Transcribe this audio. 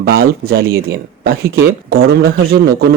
Bulb জ্বালিয়ে দিন। পাখিকে গরম রাখার জন্য কোনো